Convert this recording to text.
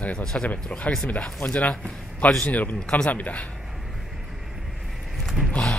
영상에서 찾아뵙도록 하겠습니다. 언제나 봐주신 여러분 감사합니다.